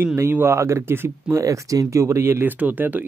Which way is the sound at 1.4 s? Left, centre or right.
Right.